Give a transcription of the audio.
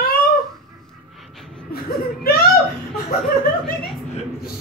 No! No!